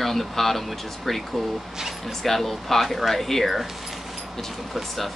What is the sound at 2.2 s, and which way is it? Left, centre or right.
Speech, centre.